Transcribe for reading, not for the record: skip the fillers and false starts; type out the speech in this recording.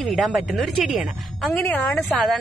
വിടാൻ പറ്റുന്ന ഒരു ചെടിയാണ്. അങ്ങനെയാണ് സാധാരണ.